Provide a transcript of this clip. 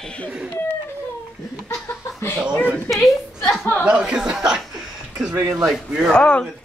Your face though. No, because Reagan, like, we were. Oh.